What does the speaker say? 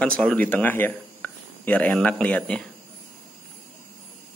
Kan selalu di tengah ya, biar enak lihatnya.